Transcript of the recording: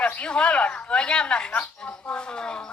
ก็ผิวหัวหล่อนตัวยามนั้นเนาะ